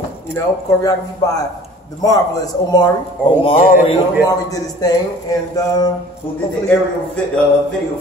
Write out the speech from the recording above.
You know, choreography by the marvelous Omari. Omari. You know, Omari did his thing, and who did the aerial video?